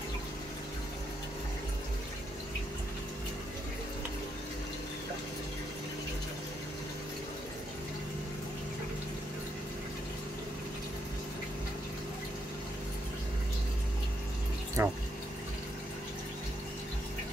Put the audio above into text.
No.